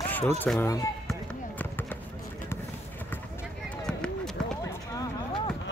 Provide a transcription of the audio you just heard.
Showtime.